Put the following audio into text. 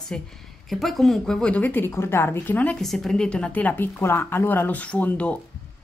Che poi comunque voi dovete ricordarvi che non è che se prendete una tela piccola allora lo sfondo.